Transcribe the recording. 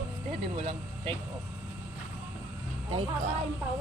Steady mo lang. Take off. Take off.